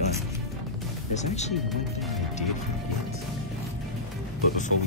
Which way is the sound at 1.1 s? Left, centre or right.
Centre.